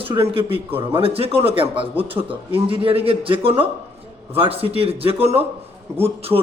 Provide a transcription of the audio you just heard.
স্টুডেন্টকে পিক করো, মানে যে কোনো ক্যাম্পাস, বুঝছো তো, ইঞ্জিনিয়ারিংয়ের যে কোনো ভার্সিটির যে কোনো গুচ্ছ।